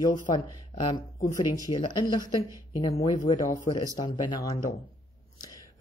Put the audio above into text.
Van konfidensiële inligting en 'n mooi woord daarvoor is dan binnehandel.